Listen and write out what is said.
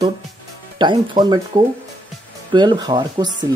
तो time format को 12 our को।